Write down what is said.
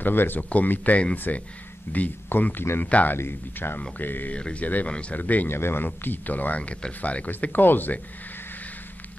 Attraverso committenze di continentali, diciamo, che risiedevano in Sardegna, avevano titolo anche per fare queste cose.